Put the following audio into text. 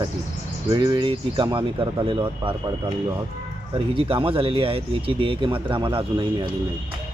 वेळोवेळी ती कामं आम्ही करत आलेलो आहोत, पार पाडत आलेलो आहोत. तर ही जी कामं झालेली आहेत याची देयके मात्र आम्हाला अजूनही मिळाली नाही.